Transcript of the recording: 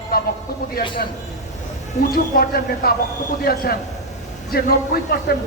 বক্তব্য দিয়েছেন, উঁচু পর্যায়ের নেতা বক্তব্য দিয়েছেন যে 90%